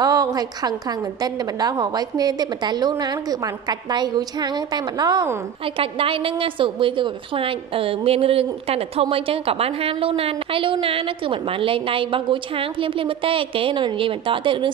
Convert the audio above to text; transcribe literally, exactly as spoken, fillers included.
ងហើយខឹងខ្លាំងមែនទែនតែម្ដងមកវាយគ្នាទៀតប៉ុន្តែលូណាគឺបានកាច់ដៃគូឆាងហ្នឹងតែម្ដងហើយកាច់ដៃហ្នឹងស៊ូប៊ីគឺក៏ខ្លាចមានរឿងកាន់តែធំអីចឹងក៏បានហាមលូណាហើយលូណាហ្នឹងគឺមិនបានលេងដៃរបស់គូឆាងភ្លាមភ្លាមទេគេនៅនិយាយបន្តទៀតរឿង។